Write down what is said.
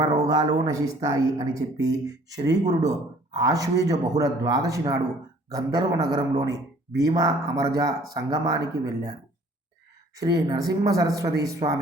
రోగాలు నశిస్తాయి అని చెప్పి శ్రీగురుడు ఆశ్వయుజ బహుళ ద్వాదశి నాడు గంధర్వ నగరంలోని భీమా అమరజ సంగమానికి వెళ్ళారు. శ్రీ నరసింహ సరస్వతి స్వామి.